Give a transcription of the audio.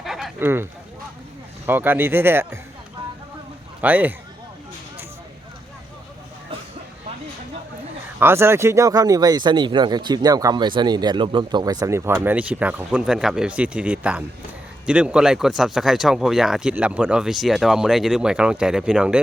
เข้ากันดีแท้ๆ ไป เอา สำหรับคลิปยามค่ำนี้ไว้ส่ำนี้พี่น้องครับ คลิปยามค่ำไว้ส่ำนี้ แดดร่มลมตกไว้ส่ำนี้ พ้อกันใหม่ในคลิปหน้า ขอบคุณแฟนคลับ FC ที่ติดตาม อย่าลืมกดไลค์กดซับสไครบ์ช่องพ่อพญาอาทิตย์ลำเพลินออฟฟิเชียล แต่ว่ามื้อแลงอย่าลืมให้กำลังใจเด้อพี่น้องเด้อ